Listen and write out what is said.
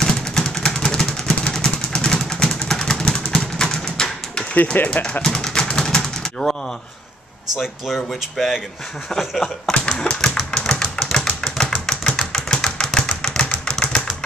Yeah. You're on. It's like Blair Witch bagging.